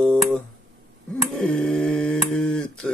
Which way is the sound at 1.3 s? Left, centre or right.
Centre.